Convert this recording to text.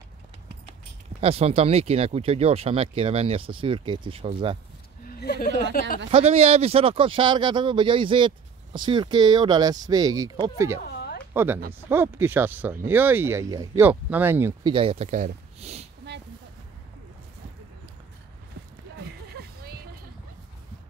Ezt mondtam Nikinek, úgyhogy gyorsan meg kéne venni ezt a szürkét is hozzá. Hát de mi elviszed a sárgát, vagy a izét, a szürké oda lesz végig. Hopp, figyelj! Oda néz. Hopp, kisasszony. Jaj, jaj, jaj. Jó, na menjünk, figyeljetek erre.